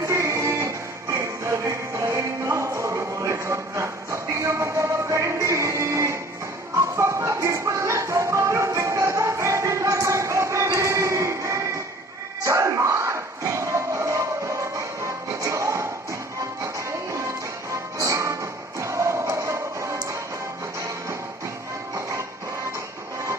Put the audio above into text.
चल मार।